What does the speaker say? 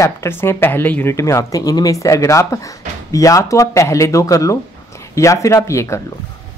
Chapters हैं पहले unit में आते हैं, इनमें से अगर आप या तो आप पहले दो कर लो या फिर आप ये कर लो।